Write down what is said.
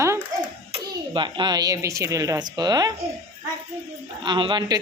ఏబిసిడీలు రాసుకో. 1 2.